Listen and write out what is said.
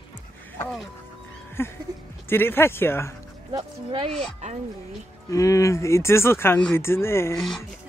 Oh. Did it peck you? Looks very angry. It does look angry, doesn't it?